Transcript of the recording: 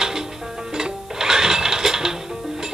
(no speech)